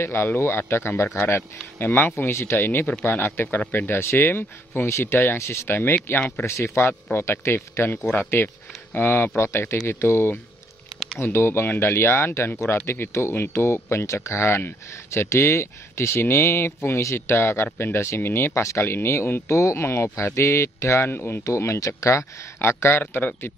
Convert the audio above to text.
Lalu ada gambar karet. Memang fungisida ini berbahan aktif karbendazim, fungisida yang sistemik yang bersifat protektif dan kuratif. Protektif itu untuk pengendalian dan kuratif itu untuk pencegahan. Jadi di sini fungisida karbendazim ini, Pascal ini untuk mengobati dan untuk mencegah agar